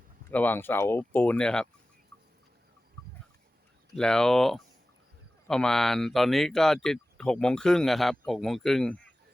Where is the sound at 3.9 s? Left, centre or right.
Centre.